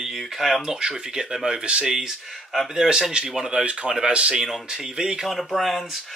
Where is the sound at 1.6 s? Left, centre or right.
Right.